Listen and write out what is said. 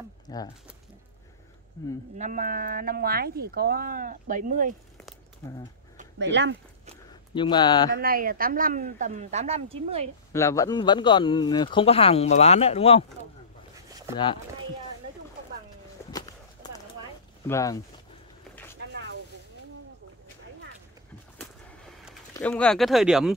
À. Ừ. Năm ngoái thì có 70. À. 75. Nhưng mà năm nay là 85, tầm 85 90 đấy. Là vẫn còn không có hàng mà bán đấy đúng không? Dạ. Năm nay nói chung không bằng năm ngoái. Vâng. Năm nào cũng thấy hàng. Nhưng mà cái thời điểm.